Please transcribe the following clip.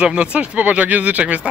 No coś, popatrz, jak języczek wystaje.